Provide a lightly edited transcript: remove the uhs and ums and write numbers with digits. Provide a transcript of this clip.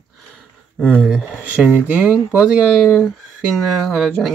شنیدین. بازیگر فیلم حالا جنگ.